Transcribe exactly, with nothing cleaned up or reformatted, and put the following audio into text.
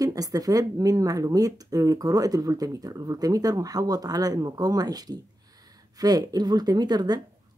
استفاد من معلومية قراءة الفولتميتر. الفولتميتر محوط على المقاومة عشرين، فالفولتميتر ده.